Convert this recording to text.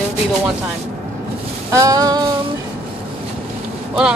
It would be the one time. Hold on.